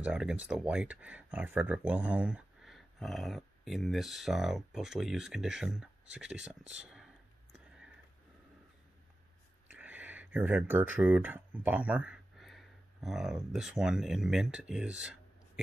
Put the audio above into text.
Out against the white. Frederick Wilhelm in this postal use condition, 60 cents. Here we have Gertrude Baumer. This one in mint is